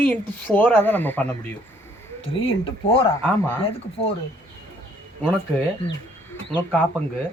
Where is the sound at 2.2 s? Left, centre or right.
Centre.